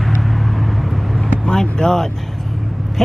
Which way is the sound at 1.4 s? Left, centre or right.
Left.